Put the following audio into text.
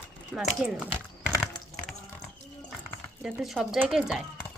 মাখিয়ে নেব যাতে সব জায়গায় যায়।